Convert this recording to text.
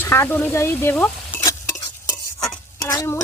স্বাদ অনুযায়ী দেব। আর আমি।